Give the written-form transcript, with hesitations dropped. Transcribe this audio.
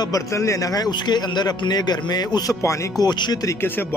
बर्तन लेना है, उसके अंदर अपने घर में उस पानी को अच्छे तरीके से।